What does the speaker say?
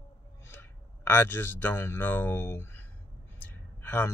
I just don't know how.